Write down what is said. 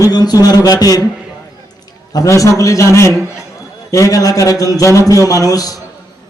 হবিগঞ্জ চুনারুঘাটের আপনারা সকলে জানেন, এক এলাকার একজন জনপ্রিয় মানুষ।